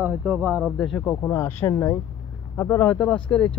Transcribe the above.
হয়তো বা আরব দেশে কখনো আসেন নাই, আপনারা হয়তো আজকের এই।